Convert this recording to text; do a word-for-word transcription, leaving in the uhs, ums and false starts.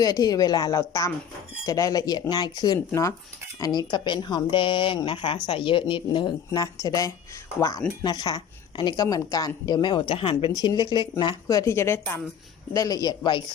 พื่อที่เวลาเราตำจะได้ละเอียดง่ายขึ้นเนาะ อันนี้ก็เป็นหอมแดงนะคะ ใส่เยอะนิดนึงนะ จะได้หวานนะคะ อันนี้ก็เหมือนกัน เดี๋ยวแม่โอจะหั่นเป็นชิ้นเล็กๆนะ เพื่อที่จะได้ตำได้ละเอียดไว